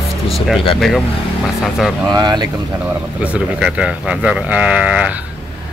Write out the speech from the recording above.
Telusur Pilkada. Assalamualaikum Mas Ansor. Waalaikumsalam warahmatullahi Telusur Pilkada. Pak Ansor,